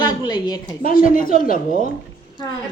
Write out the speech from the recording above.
গুলো ইয়ে খাইছি। বান্ধে নিয়ে চল যাবো। হ্যাঁ।